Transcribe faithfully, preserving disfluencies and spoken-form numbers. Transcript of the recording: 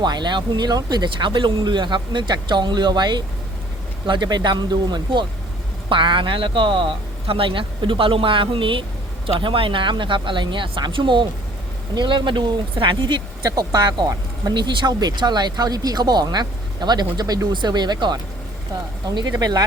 ไหวแล้วพรุ่งนี้เราต้องตื่นแต่เช้าไปลงเรือครับ เนื่องจากจองเรือไว้ เราจะไปดำดูเหมือนพวกปลานะ แล้วก็ทำอะไรอีกนะ ไปดูปลาโลมาพรุ่งนี้จอดให้ว่ายน้ำนะครับ อะไรเงี้ยสามชั่วโมง อันนี้เริ่มมาดูสถานที่ที่จะตกปลาก่อน มันมีที่เช่าเบ็ดเช่าอะไรเท่าที่พี่เขาบอกนะ แต่ว่าเดี๋ยวผมจะไปดู survey ไว้ก่อนก็ตรงนี้ก็จะเป็นร้าน